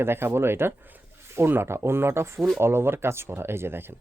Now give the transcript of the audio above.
দেখা বলো এটা ওড়নাটা, ওড়নাটা ফুল অল ওভার কাজ করা। এই যে দেখেন।